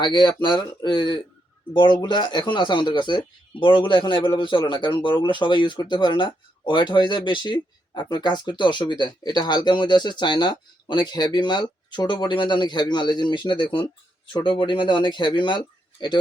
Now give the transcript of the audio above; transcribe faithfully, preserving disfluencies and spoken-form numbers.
আগে আপনার বড়গুলা এখন আছে আমাদের কাছে, বড়গুলো এখন অ্যাভেলেবল চলে না, কারণ বড়গুলো সবাই ইউজ করতে পারে না, ওয়েট হয়ে যায় বেশি, আপনার কাজ করতে অসুবিধা। এটা হালকার মধ্যে আছে, চায়না, অনেক হেভি মাল, ছোট বডির মধ্যে অনেক হেভি মাল। এই যে মেশিনটা দেখুন, ছোট বডির মধ্যে অনেক হেভি মাল। এটা।